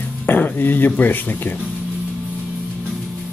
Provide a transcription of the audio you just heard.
І ЄПшники.